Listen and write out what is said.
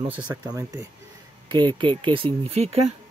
No sé exactamente qué significa.